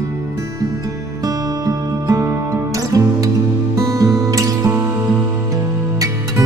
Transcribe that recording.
(no speech)